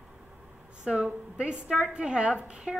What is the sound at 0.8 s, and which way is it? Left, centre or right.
A woman's voice, centre.